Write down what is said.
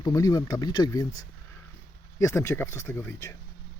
Pomyliłem tabliczek, więc jestem ciekaw, co z tego wyjdzie.